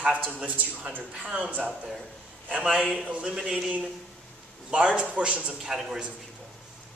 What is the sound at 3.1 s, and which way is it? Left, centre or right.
A man's voice, right.